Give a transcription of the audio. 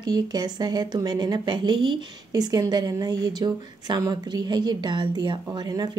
कि ये कैसा है, तो मैंने ना पहले ही इसके अंदर है ना ये जो सामग्री है ये डाल दिया और है ना।